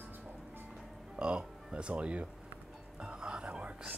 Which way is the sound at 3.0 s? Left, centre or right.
Centre.